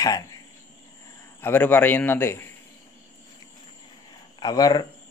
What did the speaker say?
അവർ പറയുന്നത്, അവർ